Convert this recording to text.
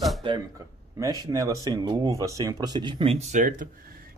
Térmica. Mexe nela sem luva, sem o procedimento certo.